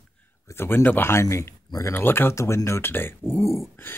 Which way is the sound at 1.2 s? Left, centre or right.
Left.